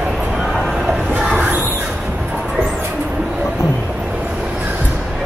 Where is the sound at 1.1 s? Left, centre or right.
Centre.